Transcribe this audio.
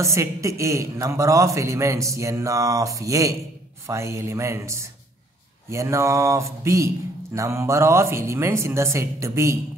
Set A, number of elements n of A, 5 elements. N of B, number of elements in the set B.